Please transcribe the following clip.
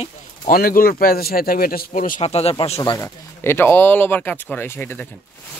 অনেকগুলোর প্রাইসের শাড়ি থাকবে। এটা পড়বে 7500 টাকা। এটা অল ওভার কাজ করা। এই শাড়িটা দেখেন।